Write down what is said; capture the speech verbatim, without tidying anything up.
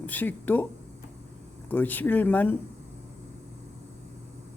수익도 그 십일만.